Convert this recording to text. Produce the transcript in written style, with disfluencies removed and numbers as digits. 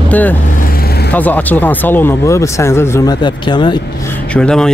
Toza ochilgan saloni bu, bilsangiz Zumrad apkami. Shu yerda.